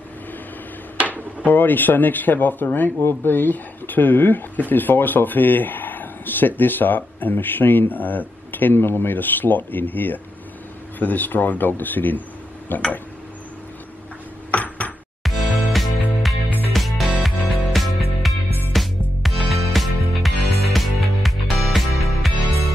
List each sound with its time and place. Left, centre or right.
1.0 s speech: left
14.5 s a sound: left
15.2 s music: centre